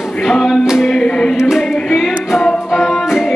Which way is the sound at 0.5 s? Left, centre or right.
Centre.